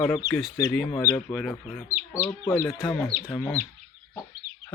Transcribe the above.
Arap göstereyim. Arap, Arap, Arap. Hoppala, tamam tamam.